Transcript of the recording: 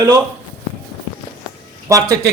হলো। বাড়ছে।